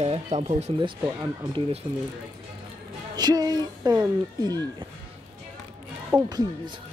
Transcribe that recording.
That I'm posting this, but I'm doing this for me. JME. Oh, please.